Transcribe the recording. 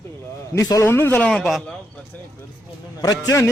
நீ சொல்ல ஒன்றும் சொல்ல வேணாம்ப்பா. பிரச்சனை.